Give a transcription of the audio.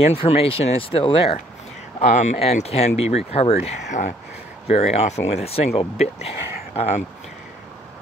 Information is still there and can be recovered very often with a single bit.